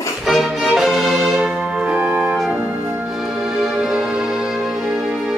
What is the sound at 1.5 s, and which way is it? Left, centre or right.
Music, centre.